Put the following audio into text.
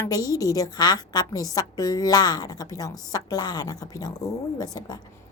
ดีดีเด้อค่ะกับนี่ซักล่านะคะพี่น้องซักล่านะคะพี่น้องโอ้ยว่าซั่นว่า